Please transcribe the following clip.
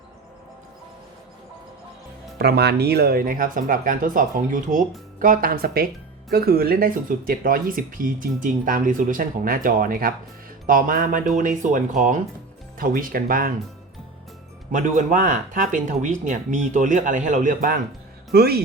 ประมาณนี้เลยนะครับสำหรับการทดสอบของ YouTube ก็ตามสเปค ก็คือเล่นได้สูงสุด 720p จริง ๆ ตาม resolution ของหน้าจอนะครับ ต่อมามาดูในส่วนของ Twitch กันบ้าง มาดูกันว่าถ้าเป็น Twitch เนี่ยมีตัวเลือกอะไรให้เราเลือกบ้าง เฮ้ย